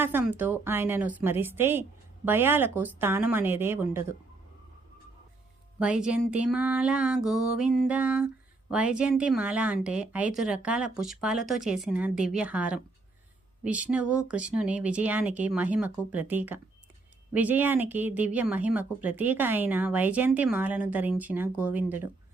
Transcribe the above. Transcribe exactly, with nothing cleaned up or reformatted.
విశ్వాసంతో ఆయనను స్మరిస్తే భయాలకు స్థానం అనేదే ఉండదు. వైజయంతిమాల గోవింద. వైజయంతిమాల అంటే ఐదు రకాల పుష్పాలతో చేసిన దివ్యహారం. విష్ణువు కృష్ణుని విజయానికి మహిమకు ప్రతీక. విజయానికి దివ్య మహిమకు ప్రతీక అయిన వైజయంతిమాలను ధరించిన గోవిందుడు.